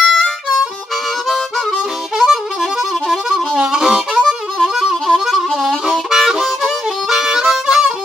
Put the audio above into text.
(no speech)